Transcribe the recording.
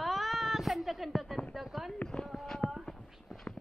Ganda, ganda, ganda, ganda.